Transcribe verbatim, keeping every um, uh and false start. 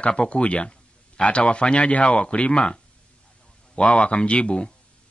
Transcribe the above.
Atakapokuja atawafanyaje hao wakulima? Wao wakamjibu,